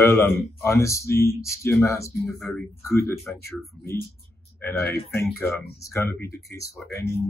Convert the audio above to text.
Well, honestly, SKEMA has been a very good adventure for me, and I think it's going to be the case for any